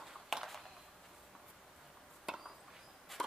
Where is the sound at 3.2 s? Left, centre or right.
Centre.